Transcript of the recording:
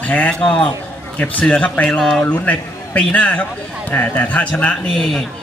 แพ้ก็เก็บเสือครับไปรอลุ้นในปีหน้าครับแต่ถ้าชนะนี่